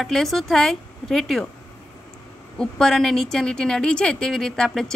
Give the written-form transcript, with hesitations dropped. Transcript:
એટલે શું થાય? રેટિયો. ઉપર અને નીચેની લીટીને અડી જાય તેવી રીતે આપણે.